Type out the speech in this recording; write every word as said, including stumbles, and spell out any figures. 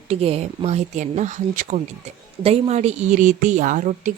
ಒಟ್ಟಿಗೆ ಮಾಹಿತಿಯನ್ನು ಹಂಚಿಕೊಂಡಿದ್ದೆ. ದಯಮಾಡಿ ಈ ರೀತಿ ಯಾರೊಟ್ಟಿಗೆ.